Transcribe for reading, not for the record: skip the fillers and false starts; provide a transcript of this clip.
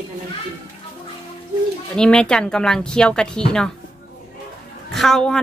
ตอนนี้แม่จันกำลังเคี่ยวกะทิเนาะ ข้าวหั้น